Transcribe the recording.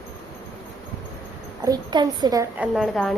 Reconsider എന്നാണ്.